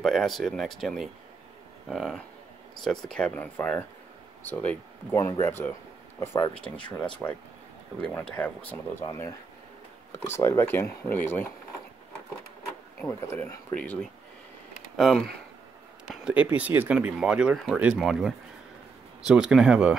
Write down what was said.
By acid and accidentally sets the cabin on fire. So Gorman grabs a fire extinguisher. That's why I really wanted to have some of those on there. But they slide it back in really easily. Oh, I got that in pretty easily. The APC is going to be modular, or is modular. So it's going to have a